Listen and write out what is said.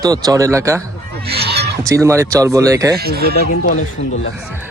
তো চর এলাকা, চিলমারির চর বলে একে। সূর্যটা কিন্তু অনেক সুন্দর লাগছে।